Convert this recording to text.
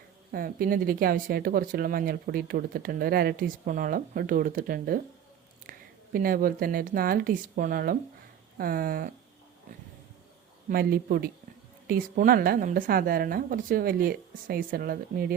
പിന്നെ ഇതിലേക്ക് ആവശ്യമായിട്ട് കുറച്ചുള്ള മഞ്ഞൾപ്പൊടി ഇട്ട് കൊടുത്തിട്ടുണ്ട്. ഒരു അര ടീസ്പൂണോളം ഇട്ട് കൊടുത്തിട്ടുണ്ട്. പിന്നെ അതുപോലെ തന്നെ ഒരു 4 ടീസ്പൂണോളം മല്ലിപ്പൊടി, ടീസ്പൂണല്ല, നമ്മുടെ സാധാരണ കുറച്ച് വലിയ സൈസുള്ളത്, മീഡിയം.